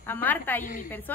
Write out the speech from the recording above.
A Marta y mi persona.